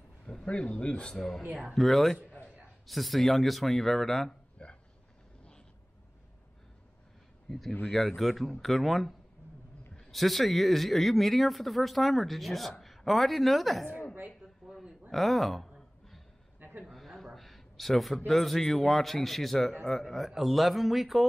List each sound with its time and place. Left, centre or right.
0.5 s speech: left
1.1 s speech: centre
4.6 s a sound: left
7.4 s speech: centre
10.1 s a woman's voice: centre
14.7 s a sound: centre
15.0 s speech: centre
16.5 s a sound: right
16.8 s a man's voice: centre